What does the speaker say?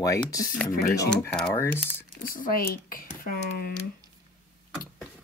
White, Emerging Powers. This is like from.